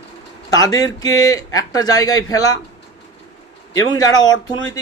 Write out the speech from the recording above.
তাদেরকে একটা জায়গায় ফেলা এবং যারা অর্থনৈতিক।